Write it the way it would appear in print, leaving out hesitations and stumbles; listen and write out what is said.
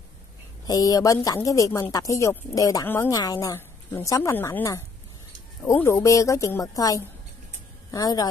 Thì bên cạnh cái việc mình tập thể dục đều đặn mỗi ngày nè, mình sống lành mạnh nè, uống rượu bia có chừng mực thôi. Rồi.